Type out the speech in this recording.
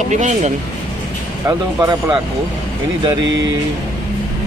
Di mana, Dan? Untuk para pelaku ini dari